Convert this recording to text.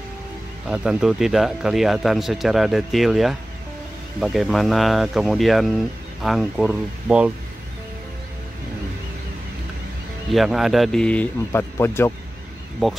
Tentu tidak kelihatan secara detail ya, bagaimana kemudian angkur bolt yang ada di empat pojok box.